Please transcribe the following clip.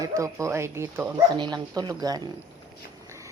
Ito po ay dito ang kanilang tulugan.